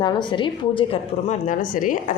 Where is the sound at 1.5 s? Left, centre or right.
Left.